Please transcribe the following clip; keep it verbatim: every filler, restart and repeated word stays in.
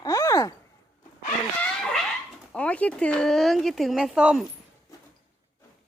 อ่า อ๋อคิดถึงคิดถึงแม่ส้ม